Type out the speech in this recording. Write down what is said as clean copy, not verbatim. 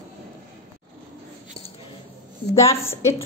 That's it.